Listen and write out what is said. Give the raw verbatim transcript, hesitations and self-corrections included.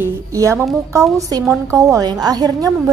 Ia memukau Simon Cowell yang akhirnya memberi